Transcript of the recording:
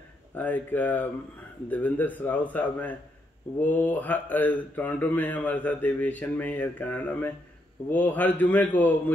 एक देवेंद्र सराव साहब हैं, वो टोरंटो में है हमारे साथ एविएशन में या कनाडा में, वो हर जुमे को।